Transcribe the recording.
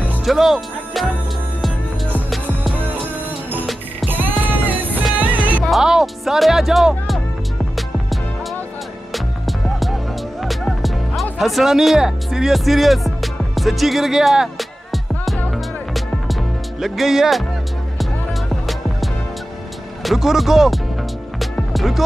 चलो आओ सारे आ जाओ। हंसना नहीं है, सीरियस सीरियस। सच्ची गिर गया है, लग गई है। रुको रुको रुको।